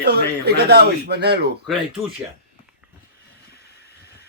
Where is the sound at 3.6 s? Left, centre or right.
Left.